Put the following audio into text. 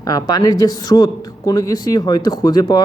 পানির যে স্রোত, কোনো কিছুই হয়তো খুঁজে পাওয়া।